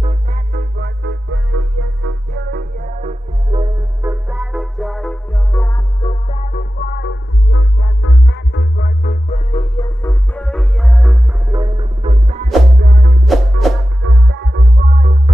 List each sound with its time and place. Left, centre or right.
0.0 s music: centre
12.8 s music: right
13.3 s music: centre
14.0 s music: right